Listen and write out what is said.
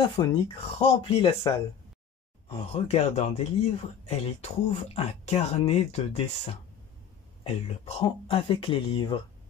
Symphonique remplit la salle. En regardant des livres, elle y trouve un carnet de dessin. Elle le prend avec les livres.